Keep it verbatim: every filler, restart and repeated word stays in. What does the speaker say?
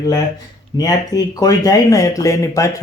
એટલે ત્યાંથી કોઈ જાય ને એટલે એની પાછળ.